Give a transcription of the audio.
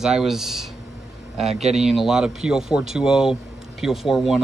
I was getting a lot of P0420, P041.